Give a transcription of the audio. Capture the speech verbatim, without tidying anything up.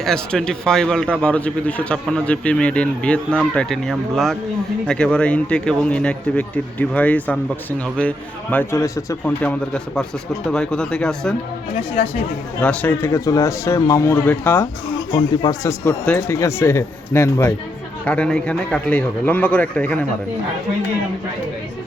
S twenty five ultra বারো GB দুশো ছাপ্পান্ন G B, made in Vietnam, titanium black, একেবারে ইনটেক এবং ইনঅ্যাক্টিভ একটি ডিভাইস। আনবক্সিং হবে। ভাই চলে এসেছে ফোনটি আমাদের কাছে পারচেস করতে। ভাই, কোথা থেকে আসছেন? আমি আসছি রাজশাহী থেকে। রাজশাহী থেকে চলে আসছে মামুর বেঠা ফোনটি পারচেস করতে। ঠিক আছে, নেন ভাই, কাটেন এইখানে, কাটলেই হবে। লম্বা করে একটা এখানে মারেন।